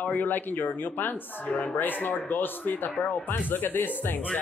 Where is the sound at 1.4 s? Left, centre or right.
Left.